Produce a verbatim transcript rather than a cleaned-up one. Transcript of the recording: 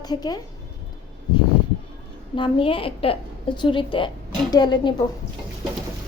থেকে নামিয়ে একটা ঝুড়িতে ঢেলে নিব।